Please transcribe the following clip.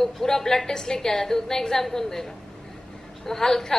पूरा blood test लेके आ जाते, उतना एग्जाम कौन देगा? तो हालत खराब।